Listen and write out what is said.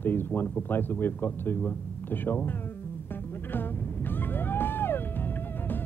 These wonderful places we've got to show off.